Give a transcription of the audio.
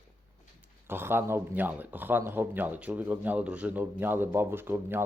Коханого обняли, коханого обняли, чоловіка обняли, дружину обняли, бабушку обняли.